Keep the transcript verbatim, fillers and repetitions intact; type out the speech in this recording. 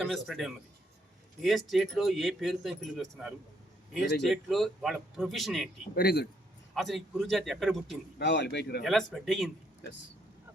Spread అయి ఉన్నది. ఏ స్టేట్లో ఏ పేరుతో పిలుస్తున్నారు, ఏ స్టేట్లో వాళ్ళ ప్రొఫెషన్ ఏంటి, వెరీ గుడ్. అసలు ఈ కురుజాతి ఎక్కడ పుట్టింది, రావాలి, బయటికి రావాలి. ఎలా స్ప్రెడ్ అయ్యింది. ఎస్.